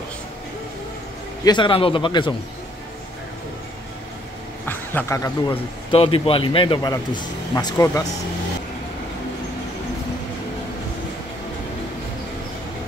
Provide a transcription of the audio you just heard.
¿Y esa grandota para qué son? La cacatúa, sí. Todo tipo de alimentos para tus mascotas.